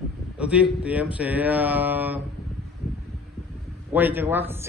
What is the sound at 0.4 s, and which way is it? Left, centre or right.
A man's voice, centre.